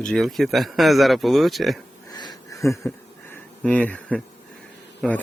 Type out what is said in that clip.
Бджілки, та зараз получе. Ні. От.